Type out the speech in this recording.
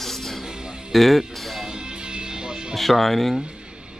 It, The Shining.